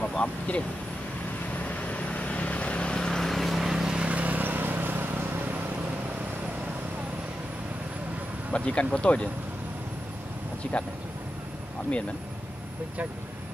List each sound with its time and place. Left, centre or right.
0.0 s vehicle: left; by 3.6 s centre
3.6 s vehicle: centre
4.1 s vehicle: right
8.5 s speech: left
10.7 s speech: left